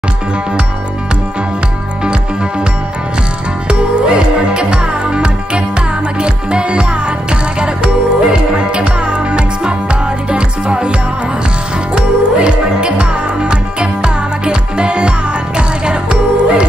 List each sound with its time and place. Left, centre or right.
3.6 s music: right